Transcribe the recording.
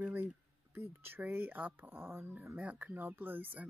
Really big tree up on Mount Canobolas, and